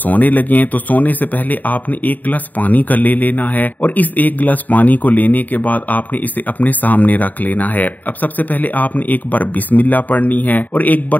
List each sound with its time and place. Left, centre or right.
0.0 s speech: left